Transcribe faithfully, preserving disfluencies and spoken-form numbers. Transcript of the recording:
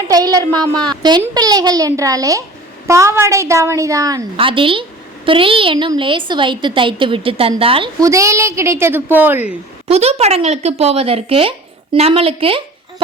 Taylor மாமா. பெண் பிள்ளைகள் என்றாலே பாவாடை தாவணிதான். அதில் பிரில் என்னும் லேசு வைத்து தைத்து விட்டு தந்தால் புதையலே கிடைத்தது போல். புது படங்களுக்கு போவதற்கு நம்மளுக்கு.